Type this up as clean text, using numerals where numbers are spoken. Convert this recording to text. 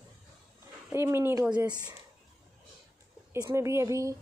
ये mini roses, इसमें भी अभी।